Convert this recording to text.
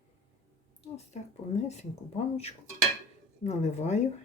Ось так повнесеньку баночку наливаю.